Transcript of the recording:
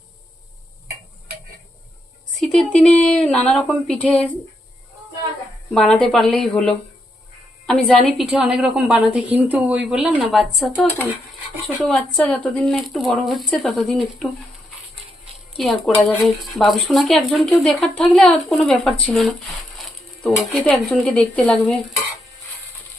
শীতের দিনে নানা রকম পিঠে বানাতে পারলেই হলো। আমি জানি পিঠে অনেক রকম বানাতে, কিন্তু ওই বললাম না, বাচ্চা তো এখন ছোট বাচ্চা, যতদিন না একটু বড় হচ্ছে ততদিন একটু কি আর করা যাবে। বাবুসোনাকে একজন কেউ দেখার থাকলে আর কোনো ব্যাপার ছিল না, তো ওকে তো একজনকে দেখতে লাগবে।